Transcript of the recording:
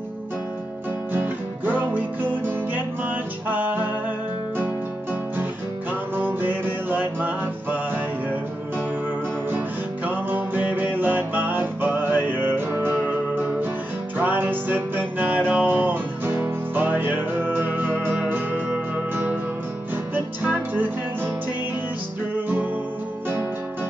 Girl, we couldn't get much higher. Come on, baby, light my fire. Come on, baby, light my fire. Try to set the night on fire. The time to hesitate is through.